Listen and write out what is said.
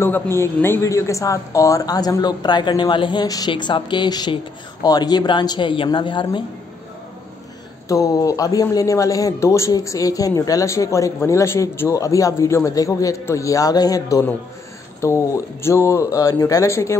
लोग अपनी एक नई वीडियो के साथ, और आज हम लोग ट्राई करने वाले हैं शेख साहब के शेक, और ये ब्रांच है यमुना विहार में। तो अभी हम लेने वाले हैं दो शेक्स, एक है न्यूटेला शेक और एक वनीला शेक, जो अभी आप वीडियो में देखोगे। तो ये आ गए हैं दोनों। तो जो न्यूटेला शेक है।